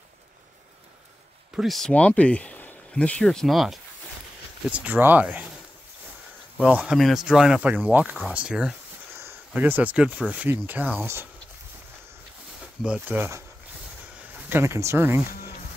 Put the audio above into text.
Pretty swampy, and this year it's not. It's dry. Well, I mean, it's dry enough I can walk across here. I guess that's good for feeding cows, but kind of concerning.